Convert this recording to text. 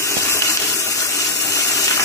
(no speech)